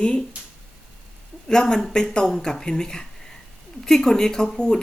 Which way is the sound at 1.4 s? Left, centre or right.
Centre.